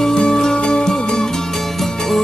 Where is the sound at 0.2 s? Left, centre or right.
Left.